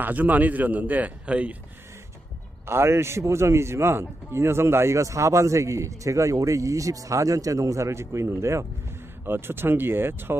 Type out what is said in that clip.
아주 많이 드렸는데 R15점이지만 이 녀석 나이가 4반세기, 제가 올해 24년째 농사를 짓고 있는데요. 초창기에 처음.